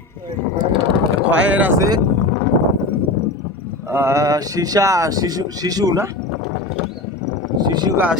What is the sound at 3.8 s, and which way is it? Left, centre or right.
Speech, right.